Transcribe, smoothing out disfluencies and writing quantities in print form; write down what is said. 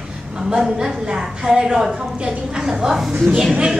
Mà mình á, là thề rồi không chơi chứng khoán nữa, dẹp ngay.